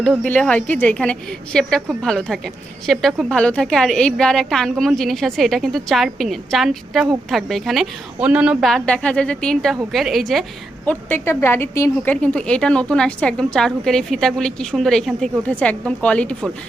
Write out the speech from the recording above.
দিলে হয় কি যে এখানে শেপটা খুব ভালো থাকে, শেপটা খুব ভালো থাকে। আর এই ব্রার একটা আনকমন জিনিস আছে, এটা কিন্তু 4 পিনের, 4টা হুক থাকবে এখানে। অন্যান্য ব্রার দেখা যায় যে 3টা হুকের, এই যে প্রত্যেকটা ব্রারই 3 হুকের, কিন্তু এটা নতুন আসছে একদম 4 হুকের। এই ফিতাগুলি কি সুন্দর এখান থেকে উঠেছে, একদম কোয়ালিটিফুল।